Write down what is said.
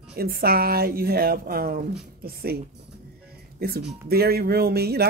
Inside you have, let's see, it's very roomy. You know,